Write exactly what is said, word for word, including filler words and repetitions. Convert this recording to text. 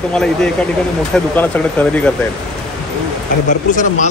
तुम्हाला इथे एका ठिकाणी मोठ्या दुकानात सगळं खरेदी करता येईल आणि भरपूर सारा माल.